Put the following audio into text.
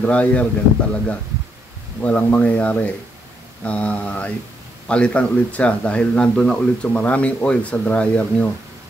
Dryer, ganun talaga. Walang mangyayari. Palitan ulit siya dahil nandun na ulit yung maraming oil sa dryer nyo.